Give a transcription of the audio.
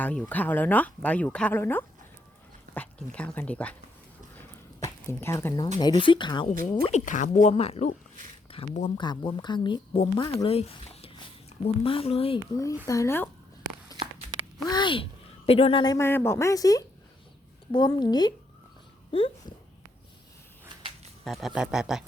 าวหิวข้าวแล้วเนาะบ่าวหิวข้าวแล้วเนาะ ไปกินข้าวกันดีกว่า ไปกินข้าวกันเนาะไหนดูสิขาโอ้ยขาบวมอ่ะลูก ขาบวมขาบวมข้างนี้ บวมมากเลย บวมมากเลยอุ้ยตายแล้ว ว้ายไปโดนอะไรมาบอกแม่สิ บวมอย่างนี้ ไปไปไปไปไป